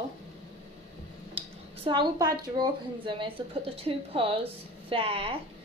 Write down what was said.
So how a badger opens them is they put the two paws there.